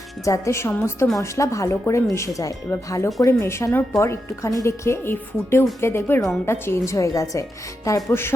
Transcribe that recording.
যাতে সমস্ত মশলা ভালো করে মিশে যায়। এবার ভালো করে মেশানোর পর একটুখানি রেখে এই ফুটে উঠলে দেখবে রঙটা চেঞ্জ হয়ে গেছে। তারপর।